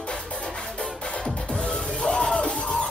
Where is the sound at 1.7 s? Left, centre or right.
Left.